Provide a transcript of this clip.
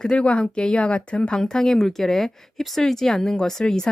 그들과 함께 이와 같은 방탕의 물결에 휩쓸리지 않는 것을.